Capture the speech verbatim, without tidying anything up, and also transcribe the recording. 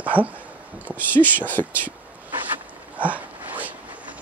Ah, moi aussi je suis affectueux. Ah, oui.